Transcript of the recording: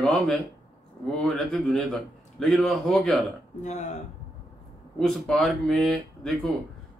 पैगाम है वो रहते दुनिया तक, लेकिन वहाँ हो क्या रहा उस पार्क में देखो।